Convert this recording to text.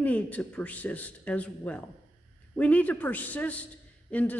Need to persist as well. We need to persist in